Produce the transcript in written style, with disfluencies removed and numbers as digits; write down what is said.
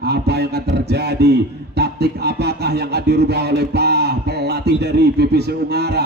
Apa yang akan terjadi? Taktik apakah yang akan dirubah oleh pelatih dari BBC Ungara?